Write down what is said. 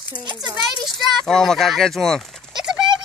It's a baby striper. Come on, I gotta catch one. It's a baby.